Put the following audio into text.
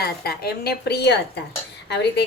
હતા, એમને પ્રિય હતા. આવી રીતે.